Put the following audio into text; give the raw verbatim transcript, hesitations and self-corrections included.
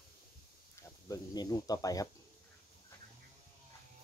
ครับเบิ่งเมนูต่อไปครับ